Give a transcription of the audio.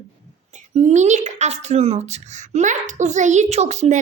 Minik astronot. Mert uzayı çok merak.